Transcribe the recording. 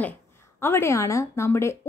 അല്ലേ? അവിടെയാണ് നമ്മുടെ.